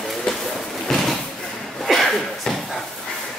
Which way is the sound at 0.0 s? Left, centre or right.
Centre.